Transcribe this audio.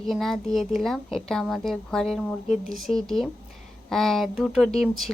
কিনা দিয়ে দিলাম। এটা আমাদের ঘরের মুরগির দেশি ডিম, দুটো ডিম ছিল।